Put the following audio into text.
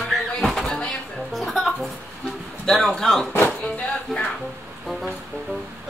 On your way to Atlanta. That don't count. It does count.